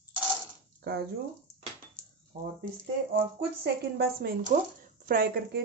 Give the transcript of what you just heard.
काजू और पिस्ते, और कुछ सेकंड बस मैं इनको फ्राई करके।